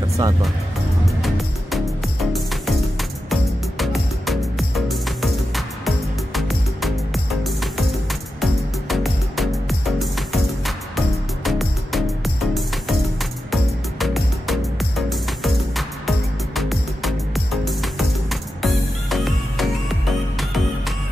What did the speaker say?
Sympa.